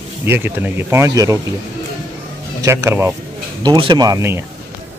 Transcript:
ये कितने की? 5 यूरो की है। चेक करवाओ, दूर से मारनी है।